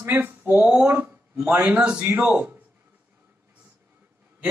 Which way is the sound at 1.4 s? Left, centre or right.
Right.